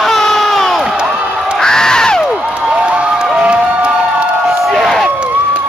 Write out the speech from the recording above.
Shit!